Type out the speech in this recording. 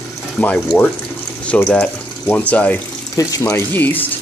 my wort so that once I pitch my yeast,